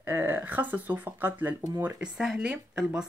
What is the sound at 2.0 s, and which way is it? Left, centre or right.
Speech, centre.